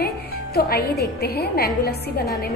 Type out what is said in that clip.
तो आइए देखते हैं मैंगो लस्सी बनाने में।